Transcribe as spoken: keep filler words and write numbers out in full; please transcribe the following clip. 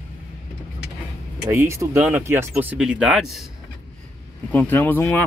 E aí, estudando aqui as possibilidades, encontramos uma